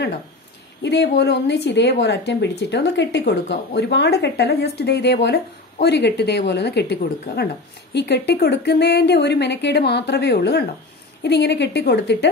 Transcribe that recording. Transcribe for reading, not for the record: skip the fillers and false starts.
കണ്ടോ, ഇതേപോലെ ഒന്നിച്ച് ഇതേപോലെ അറ്റം പിടിച്ചിട്ട് ഒന്ന് കെട്ടിക്കൊടുക്കുക. ഒരുപാട് കെട്ടല്ല, ജസ്റ്റ് ഇതേപോലെ ഒരു കെട്ട് ഇതേപോലെ ഒന്ന് കെട്ടിക്കൊടുക്കുക. കണ്ടോ, ഈ കെട്ടിക്കൊടുക്കുന്നതിന്റെ ഒരു മെനക്കേട് മാത്രമേ ഉള്ളൂ. കണ്ടോ, ഇതിങ്ങനെ കെട്ടിക്കൊടുത്തിട്ട്.